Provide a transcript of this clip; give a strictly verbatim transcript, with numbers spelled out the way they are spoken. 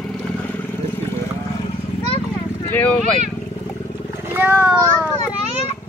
ले ओ भाई। लो।